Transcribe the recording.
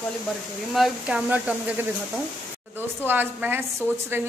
वाली बारिश हो रही है। मैं कैमरा टर्न करके दिखाता हूँ। तो दोस्तों आज मैं सोच रही